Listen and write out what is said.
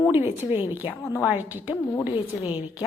മൂടി വെച്ച് വേവിക്കാം. ഒന്ന് വഴറ്റിയിട്ട് മൂടി വെച്ച് വേവിക്കാം.